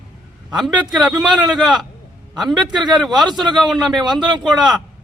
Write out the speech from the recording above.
అంబేద్కర్ అభిమానులుగా, అంబేద్కర్ గారి వారసులుగా ఉన్న మేమందరం కూడా.